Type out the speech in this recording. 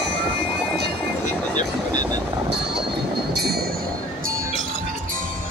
This is a different one, isn't it?